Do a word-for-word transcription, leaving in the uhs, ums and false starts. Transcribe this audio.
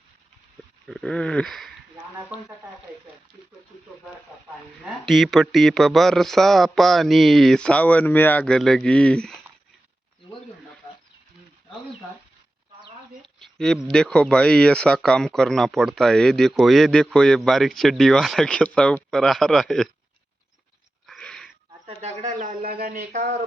गाणं कोणता टाकायचं? टिप टिप बरसा पाणी ना. टीप टीप बरसा पानी, सावन में आग लगी. ये देखो भाई, ऐसा काम करना पड़ता है. ये देखो, ये देखो, ये बारीक चड्डी वाला कैसा ऊपर आ रहा है. आता दगडा ला- लगाने का और.